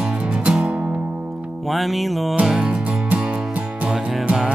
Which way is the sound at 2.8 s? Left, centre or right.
Right.